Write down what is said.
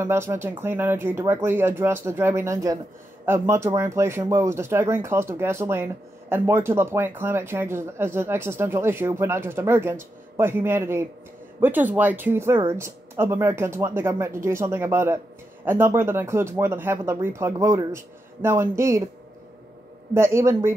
Investments in clean energy directly address the driving engine of much of our inflation woes, the staggering cost of gasoline, and more to the point, climate change is an existential issue for not just Americans, but humanity, which is why two-thirds of Americans want the government to do something about it, a number that includes more than half of the Repug voters. Now, indeed, that even